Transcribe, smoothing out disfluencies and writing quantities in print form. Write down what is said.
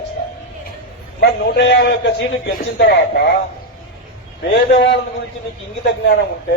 మరి 151 సీట్లు గెలిచిన తర్వాత పేదవాళ్ళ గురించి నీకు ఇంగిత జ్ఞానం ఉంటే.